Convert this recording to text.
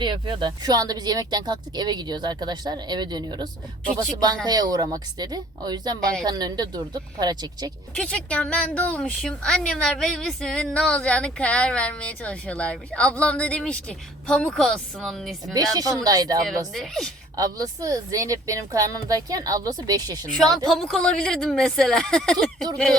Yapıyor da. Şu anda biz yemekten kalktık, eve gidiyoruz arkadaşlar. Eve dönüyoruz. Babası bankaya uğramak istedi. O yüzden bankanın önünde durduk. Para çekecek. Küçükken ben doğmuşum. Annemler benim ismimin ne olacağını karar vermeye çalışıyorlarmış. Ablam da demiş ki Pamuk olsun onun ismi. 5 Ben Pamuk yaşındaydı ablası. istiyorum demiş. Ablası Zeynep benim karnımdayken ablası 5 yaşındaydı. Şu an Pamuk olabilirdim mesela. Tutturdu.